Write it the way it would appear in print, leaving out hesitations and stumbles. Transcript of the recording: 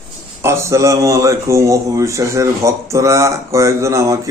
আসসালামু আলাইকুম। অপু বিশ্বাসের ভক্তরা কয়েকজন আমাকে।